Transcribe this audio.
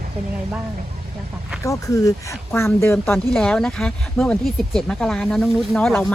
เป็นยังไงบ้างนะคะ ก็คือความเดิมตอนที่แล้วนะคะ เมื่อวันที่ 17 มกราเนาะน้องนุชเนาะเรา